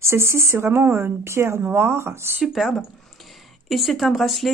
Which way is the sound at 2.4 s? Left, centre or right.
Centre.